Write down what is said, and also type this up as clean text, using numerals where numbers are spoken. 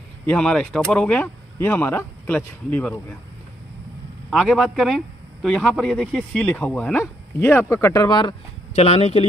ये हमारा स्टॉपर हो गया, ये हमारा क्लच लीवर हो गया। आगे बात करें तो यहाँ पर ये देखिए सी लिखा हुआ है ना, ये आपका कटर बार चलाने के लिए।